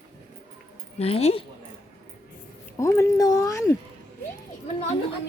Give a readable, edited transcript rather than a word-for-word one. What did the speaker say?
ไหน โอ้มันนอน มันนอนอยู่ตรง